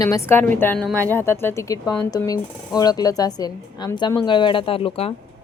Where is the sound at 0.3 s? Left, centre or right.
Centre.